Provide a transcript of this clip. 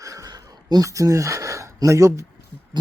Умственные найоб.